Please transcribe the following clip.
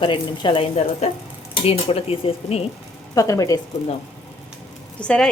ఒక 2 నిమిషాలు అయిన తర్వాత దీన్ని కూడా తీసేసుకుని పక్కన పెట్టేసుకుందాం. చూసారా?